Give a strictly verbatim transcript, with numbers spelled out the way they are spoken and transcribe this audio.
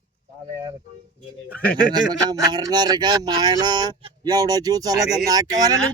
अरे बघा, मारणार आहे का मायला? एवढा जीव चालला त्या नाक्यावाल्याने.